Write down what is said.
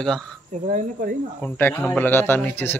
Contact number लगातार नीचे से।